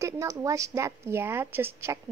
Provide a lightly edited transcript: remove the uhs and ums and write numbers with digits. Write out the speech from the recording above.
Did not watch that yet, just check.